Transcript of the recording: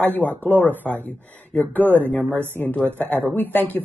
You, I glorify you. You're good and your mercy endureth forever. We thank you.